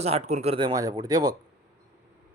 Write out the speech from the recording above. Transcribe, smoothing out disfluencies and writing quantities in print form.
कसं हटकून करतंय माझ्या पुढे ते बघ.